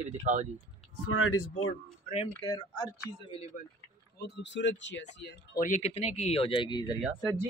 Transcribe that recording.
भी दिखाओ जी। सोना डिस्बोर्ड, रैम टायर, हर चीज़ अवेलेबल, बहुत खूबसूरत छियासी है। और ये कितने की हो जाएगी जरिया? सर जी।